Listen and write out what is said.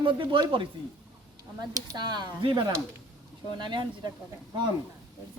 মধ্যে বই পড়েছি। আমার দিক। জি ম্যাডাম। শোন, আমি এখন যেটা কথা কোন? তোর।